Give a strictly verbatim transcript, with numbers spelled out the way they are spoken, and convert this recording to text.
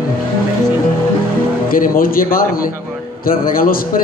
Queremos llevarle tres regalos.